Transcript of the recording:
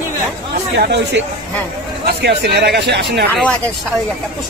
আজকে হাটা হয়েছে? হ্যাঁ। আজকে আসছেন, এর আগে আসেন না? আরো আগে।